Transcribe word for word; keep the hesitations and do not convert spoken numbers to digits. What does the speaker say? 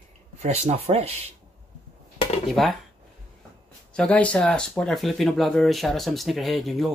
Fresh na fresh. Diba? So guys, uh, support our Filipino vlogger. Shout out sa Sneakerhead, yung